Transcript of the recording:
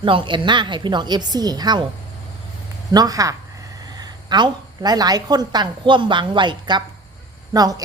น้องแอนนาให้พี่น้อง FC เฮา เนาะค่ะ เอาหลายๆ คนตั้งความหวังไว้กับ น้อง